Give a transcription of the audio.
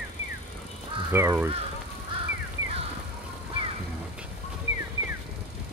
Very.